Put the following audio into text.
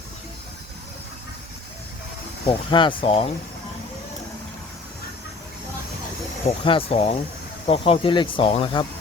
652 652 ก็เข้าที่เลข2นะครับ